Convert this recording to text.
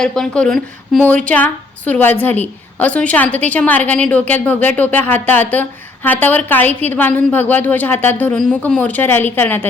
अर्पण करून मोर्चा सुरुवात झाली असून शांततेच्या मार्गाने डोक्यात भगव्या टोप्या, हातावर काळी फीत बांधून भगवा ध्वज हातात धरून मूक मोर्चा रॅली करण्यात आली.